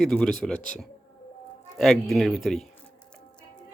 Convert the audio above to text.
দুপুরে চলে যাচ্ছে একদিনের ভিতরেই।